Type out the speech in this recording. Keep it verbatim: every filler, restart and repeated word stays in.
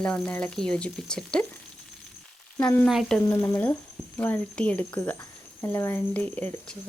ഒന്ന് ഇളക്കി യോജിപ്പിച്ചിട്ട് നന്നായിട്ടൊന്ന് നമ്മൾ വഴറ്റിയെടുക്കുക. നല്ല വഴണ്ടി.